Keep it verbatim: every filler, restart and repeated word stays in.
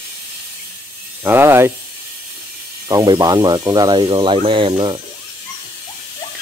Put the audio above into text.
Ở đó đây. Con bị bệnh mà con ra đây con lây mấy em đó.